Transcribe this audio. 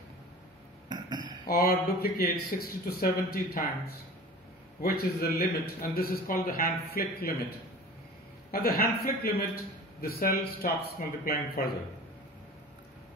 Or duplicate 60 to 70 times, which is the limit, and this is called the Hayflick limit. At the Hayflick limit, the cell stops multiplying further.